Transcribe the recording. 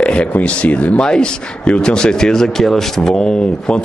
Reconhecidas. Mas eu tenho certeza que elas vão, quanto